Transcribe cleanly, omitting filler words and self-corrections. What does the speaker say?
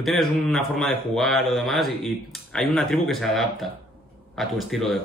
Tienes una forma de jugar o demás y hay una tribu que se adapta a tu estilo de